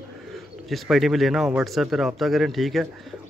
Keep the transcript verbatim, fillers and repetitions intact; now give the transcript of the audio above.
तो जिस भाई ने भी लेना हो, व्हाट्सएप पर राब्ता करें, ठीक है।